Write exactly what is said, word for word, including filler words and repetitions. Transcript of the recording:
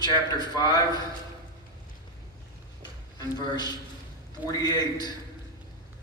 Chapter five and verse forty-eight.